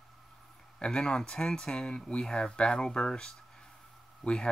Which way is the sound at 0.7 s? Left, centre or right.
Centre.